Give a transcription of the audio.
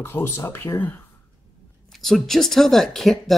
Close up here. So just how that